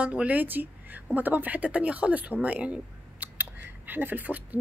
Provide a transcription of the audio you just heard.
ولادي هما طبعا في حتة تانية خالص، هما يعني إحنا في ال fourth.